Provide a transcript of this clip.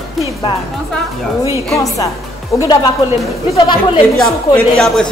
Pi ba. Konsa? Wi, konsa. Ou gen dwa pa kole bouch. Pito pa kole bouch ou kole. Epi apre.